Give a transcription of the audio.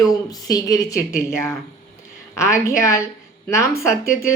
സ്വീകരിച്ചിട്ടില്ല. ആകയാൽ നാം സത്യത്തിൽ